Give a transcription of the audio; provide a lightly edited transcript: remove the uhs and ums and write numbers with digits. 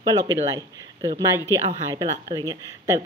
ว่าเราเป็นอะไร เออมาอีกทีเอาหายไปละอะไรเงี้ยแต่